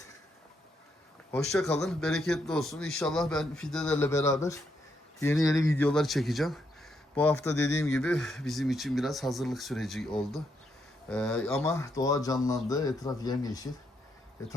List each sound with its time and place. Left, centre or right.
1.3 s a man's voice: centre
7.5 s speech: left
7.8 s a man's voice: centre